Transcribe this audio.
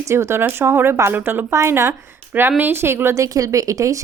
যেহেতু ওরা শহরে বালু টালু পায় না, গ্রামে এসে এগুলোতে খেলবে, এটাই।